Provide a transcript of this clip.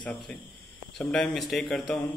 हिसाब से। Sometime mistake करता हूँ।